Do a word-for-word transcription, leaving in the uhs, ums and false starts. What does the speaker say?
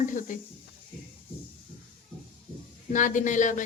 ठेवते, नादी नाही लागायचं.